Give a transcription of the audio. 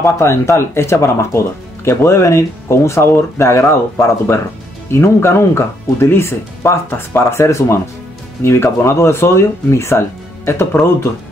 Pasta dental hecha para mascotas, que puede venir con un sabor de agrado para tu perro. Y nunca, nunca utilice pastas para seres humanos, ni bicarbonato de sodio ni sal. Estos productos